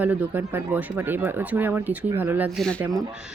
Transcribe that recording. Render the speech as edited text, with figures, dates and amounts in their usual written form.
ভালো দোকানপাট বসে, বাট এবছরে আমার কিছুই ভালো লাগছে না তেমন।